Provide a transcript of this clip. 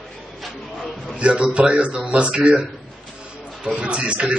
Я тут проездом в Москве по пути из Калифорнии.